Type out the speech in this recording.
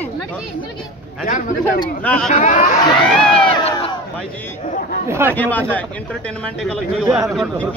लड़की मिल गई। ना भाई जी, ये बात है, एंटरटेनमेंट एक अलग चीज है।